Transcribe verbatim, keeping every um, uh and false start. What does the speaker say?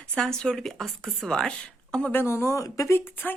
Sensörlü bir askısı var. Ama ben onu bebek sanki